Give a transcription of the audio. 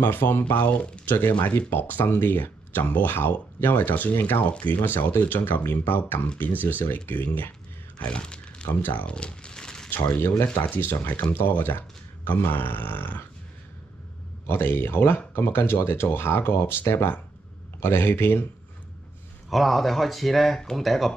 咁啊，方包最緊要買啲薄身啲嘅，就唔好厚，因為就算一陣間我捲嗰時候，我都要將嚿麵包撳扁少少嚟捲嘅，係啦。咁就材料咧大致上係咁多㗎咋。咁啊，我哋好啦，咁啊跟住我哋做下一個 step 啦。我哋去片。好啦，我哋開始咧，咁第一個。